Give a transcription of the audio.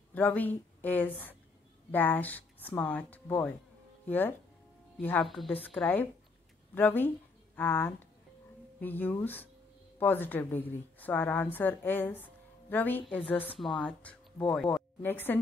Ravi is dash smart boy. Here you have to describe Ravi and we use positive degree. So our answer is Ravi is a smart boy. Next.